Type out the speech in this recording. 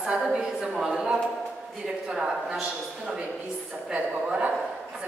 Sada bih zamolila direktora naše ustanove i pisca predgovora za